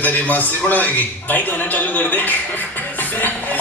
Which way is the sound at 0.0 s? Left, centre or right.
Left.